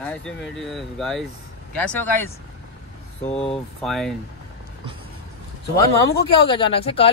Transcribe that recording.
Nice to meet you guys. कैसे हो guys? So fine. सुभान मामू को क्या हो गया अचानक से? काले।